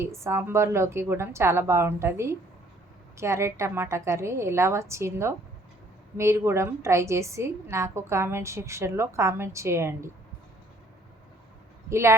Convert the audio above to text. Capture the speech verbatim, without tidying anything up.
సాంబార్లోకి కూడా చాలా బాగుంటుంది. క్యారెట్ టమాటా కర్రీ ఎలా వచ్చిందో మీరు కూడా ట్రై చేసి నాకు కామెంట్ సెక్షన్లో కామెంట్ చేయండి. ఇలా.